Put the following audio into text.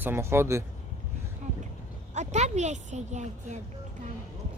Samochody. Tak. O tobie się jedzie tam.